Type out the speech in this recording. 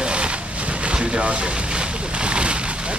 收条钱。